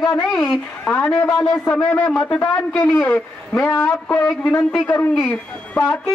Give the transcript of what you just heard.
नहीं, आने वाले समय में मतदान के लिए मैं आपको एक विनंती करूंगी। बाकी।